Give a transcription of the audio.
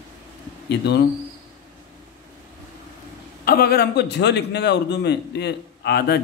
ये दोनों। अब अगर हमको झ लिखने का उर्दू में तो ये आधा।